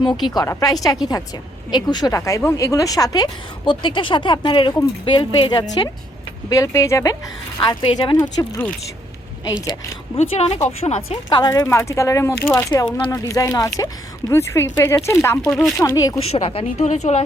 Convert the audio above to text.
Smoky করা, প্রাইসটা একই থাকছে 2100 টাকা। এবং এগুলোর সাথে প্রত্যেকটার সাথে আপনারা এরকম বেল পেয়ে যাচ্ছেন, বেল পেয়ে যাবেন। আর পেয়ে যাবেন হচ্ছে ব্রুচ। এই যে ব্রুচের অনেক অপশন আছে, কালারের মাল্টি কালারের মধ্যেও আছে, অন্যান্য ডিজাইনও আছে। ব্রুচ ফ্রি পেয়ে যাচ্ছেন, দাম পড়বে হচ্ছে অনলি 2100 টাকা। নিতে হলে চলে।